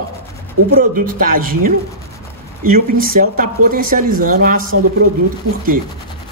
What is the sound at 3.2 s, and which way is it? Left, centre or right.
Speech, right.